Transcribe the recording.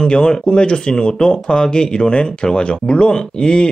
환경을 꾸며줄 수 있는 것도 화학이 이뤄낸 결과죠. 물론 이